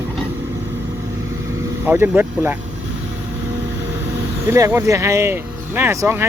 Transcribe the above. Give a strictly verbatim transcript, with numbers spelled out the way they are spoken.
เอาจนเบิดพุ่นละ ที่แรกว่าสิให้หน้าสองไฮ